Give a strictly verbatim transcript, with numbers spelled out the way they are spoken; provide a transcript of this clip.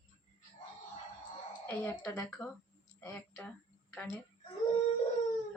এই একটা দেখো, এই একটা কানের।